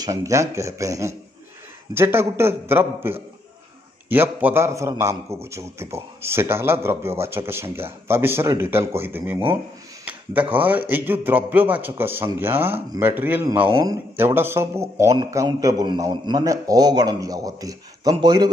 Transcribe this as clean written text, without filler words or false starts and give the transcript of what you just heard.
संज्ञा कहते हैं। ଯେଟା ଗୋଟେ ଦ୍ରବ୍ୟ ୟା ପଦାର୍ଥର ନାମକୁ ବୁଝାଉଥିବ, ସେଟା ହେଲା ଦ୍ରବ୍ୟବାଚକ ସଂଜ୍ଞା। ତା ବିଷୟରେ ଡିଟେଲ କହିଦେମି ମୁଁ। ଦେଖ, ଏଇ ଯେଉଁ ଦ୍ରବ୍ୟବାଚକ ସଂଜ୍ଞା, ମେଟେରିଆଲ ନାଉନ୍, ଏଗୁଡ଼ା ସବୁ ଅନକାଉଣ୍ଟେବୁଲ ନାଉନ୍, ମାନେ ଅଗଣନୀୟ ହୁଅନ୍ତି। ତମ ବହିରେ।